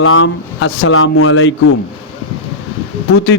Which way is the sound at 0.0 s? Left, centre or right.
Left.